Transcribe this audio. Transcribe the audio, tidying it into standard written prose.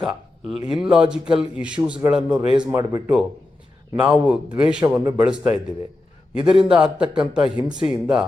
Illogical ಇಶ್ಯೂಸ್ಗಳನ್ನು race ಮಾಡಿಬಿಟ್ಟು ನಾವು ದ್ವೇಷವನ್ನು ಬೆಳೆಸ್ತಾ ಇದ್ದೇವೆ. ಇದರಿಂದ ಆಗ್ತಕ್ಕಂಥ ಹಿಂಸೆಯಿಂದ.